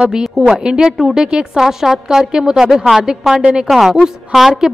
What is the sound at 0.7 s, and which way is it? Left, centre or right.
A woman's voice, centre.